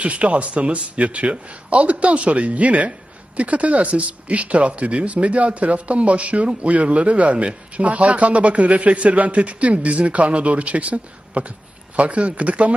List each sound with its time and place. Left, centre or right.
0.0 s speech: right